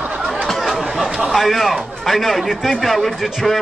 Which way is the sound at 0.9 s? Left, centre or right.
Centre.